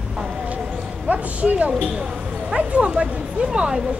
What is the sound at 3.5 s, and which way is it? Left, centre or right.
Speech, right.